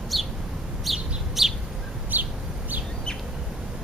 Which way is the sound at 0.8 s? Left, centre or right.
Centre.